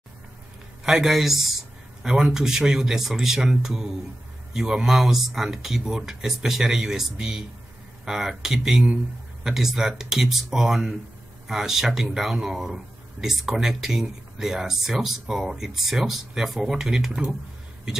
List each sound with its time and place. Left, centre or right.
0.8 s speech: centre
8.8 s speech: centre
9.5 s speech: centre